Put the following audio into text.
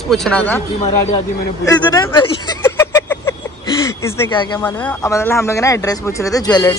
पूछना था। जितनी मराठी आती मैंने पूरी। इसने क्या क्या मालूम है, मतलब हम लोग ना एड्रेस पूछ रहे थे ज्वेलर्स।